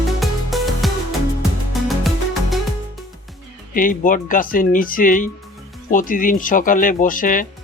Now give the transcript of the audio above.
এই বট গাছের নিচেই প্রতিদিন সকালে বসে।